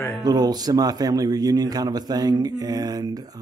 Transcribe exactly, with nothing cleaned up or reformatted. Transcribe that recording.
Little semi-family reunion kind of a thing. And.